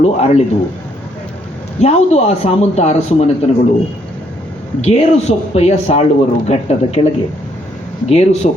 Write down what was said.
ಅರಳಿದವು. ಯಾವುದು ಆ ಸಾಮಂತ ಅರಸು ಮನೆತನಗಳು? ಗೇರುಸೊಪ್ಪೆಯ ಸಾಳುವರು ಘಟ್ಟದ ಕೆಳಗೆ. ಗೇರುಸೊಪ್ಪೆ.